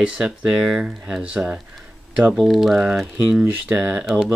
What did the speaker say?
Bicep there has a double hinged elbow.